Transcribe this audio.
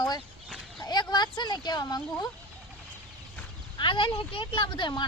હોય. એક વાત છે ને કહેવા માંગુ હું, આજે ને કેટલા બધા.